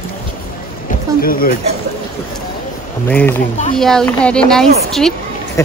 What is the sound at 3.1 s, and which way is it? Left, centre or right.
A woman's voice, centre.